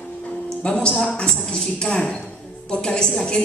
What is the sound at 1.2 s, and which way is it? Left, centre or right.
A woman's voice, centre.